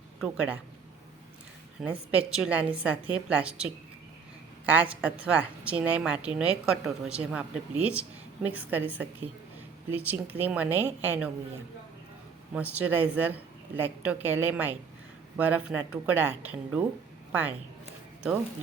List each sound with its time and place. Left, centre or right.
0.2 s speech: centre
1.8 s a woman's voice: centre
12.5 s speech: centre